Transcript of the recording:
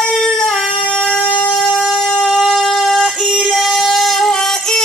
لا إله.